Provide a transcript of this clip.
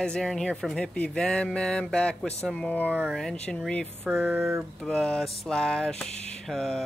Guys, Aaron here from Hippie Van Man, back with some more engine refurb slash